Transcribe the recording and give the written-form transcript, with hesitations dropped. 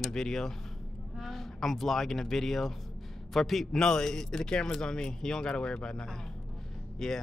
A video. Huh? I'm vlogging a video for people. No, the camera's on me. You don't got to worry about nothing. Yeah.